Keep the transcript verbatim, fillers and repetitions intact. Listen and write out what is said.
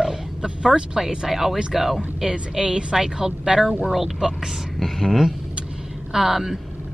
The first place I always go is a site called Better World Books. Mm-hmm. Um,